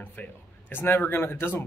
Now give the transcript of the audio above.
Fail. It's never gonna, it doesn't.